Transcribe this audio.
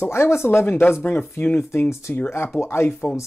So iOS 11 does bring a few new things to your Apple iPhone.